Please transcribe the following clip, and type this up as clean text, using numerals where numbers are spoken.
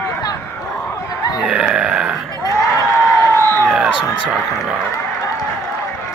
Yeah. Yeah, that's what I'm talking about.